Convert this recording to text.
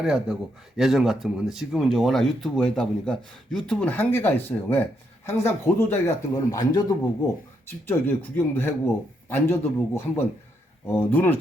해야 되고 예전 같으면. 근데 지금은 이제 워낙 유튜브 하다 보니까 유튜브는 한계가 있어요. 왜? 항상 고도자기 같은 거는 만져도 보고 직접 이게 구경도 하고 만져도 보고 한번 눈으로.